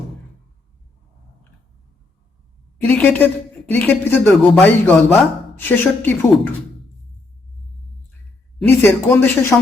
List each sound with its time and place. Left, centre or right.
2.8 s speech: centre
8.8 s speech: centre